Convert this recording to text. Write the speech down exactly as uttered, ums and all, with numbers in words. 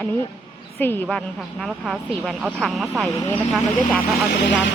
อันนี้สี่วันค่ะน้ำมะพร้าวสี่วันเอาถังมาใส่อย่างนี้นะคะแล้วยายจ๋าก็เอาจักรยาน